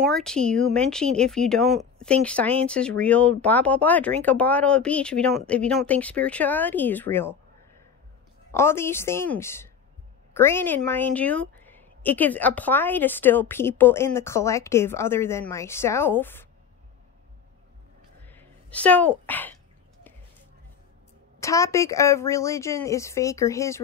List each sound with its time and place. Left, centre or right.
0.0 s speech: centre
8.5 s a woman's voice: centre
18.2 s a sound: centre
21.4 s a woman's voice: centre